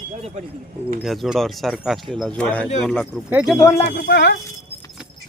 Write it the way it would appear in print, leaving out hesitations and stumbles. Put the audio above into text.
बघून घ्या, जोडावर सारखा असलेला जोड आहे. 2 लाख रुपये. याचे 2 लाख रुपये हा.